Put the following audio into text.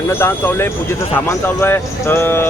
अन्नदान चालू आहे, पूजेचं सामान चालू आहे.